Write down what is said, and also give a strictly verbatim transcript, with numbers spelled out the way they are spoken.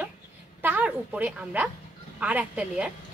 তার উপরে আমরা আর একটা লেয়ার।